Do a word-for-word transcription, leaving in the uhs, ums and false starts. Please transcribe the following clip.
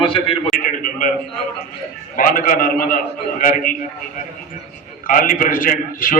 సమస్య తీరిపోతుంది. మెంబర్ బానుక నర్మదా గారికి, కాలనీ ప్రెసిడెంట్ శివ.